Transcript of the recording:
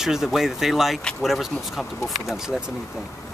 The way that they like, whatever's most comfortable for them. So that's a neat thing.